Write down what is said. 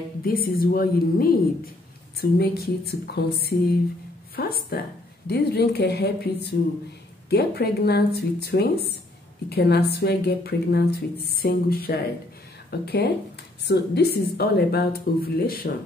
This is what you need to make you to conceive faster. This drink can help you to get pregnant with twins. You can as well get pregnant with single child. Okay, so this is all about ovulation.